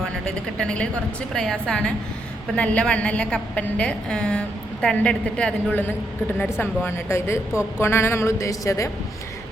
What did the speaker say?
കേട്ടോ. ഇത് കിട്ടണമെങ്കിൽ കുറച്ച് പ്രയാസമാണ്. അപ്പോൾ നല്ല വണ്ണല്ല കപ്പന്റെ തണ്ടെടുത്തിട്ട് അതിന്റെ ഉള്ളിൽ നിന്ന് കിട്ടുന്നൊരു സംഭവമാണ് കേട്ടോ. ഇത് പോപ്കോണാണ് നമ്മൾ ഉദ്ദേശിച്ചത്.